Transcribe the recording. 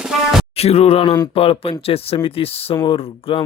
शिरूर अनंतपाळ पंचायत समिती समोर ग्राम.